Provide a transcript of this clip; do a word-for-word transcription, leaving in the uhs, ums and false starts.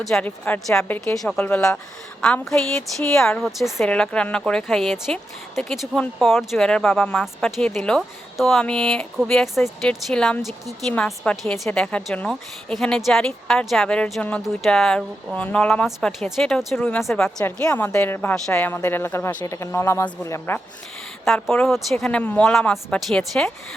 জারিফ আর জাবেরকে সকালবেলা আম খাইয়েছি আর হচ্ছে সেরেলাক রান্না করে খাইয়েছি। তো কিছুক্ষণ পর জুয়েরার বাবা মাছ পাঠিয়ে দিল। তো আমি খুবই এক্সাইটেড ছিলাম যে কি কি মাছ পাঠিয়েছে দেখার জন্য। এখানে জারিফ আর জাবেরের জন্য দুইটা নলা মাছ পাঠিয়েছে। এটা হচ্ছে রুই মাছের বাচ্চা আর কি, আমাদের ভাষায়, আমাদের এলাকার ভাষায় এটাকে নলা মাছ বলি আমরা। তারপরে হচ্ছে এখানে মলা মাছ পাঠিয়েছে।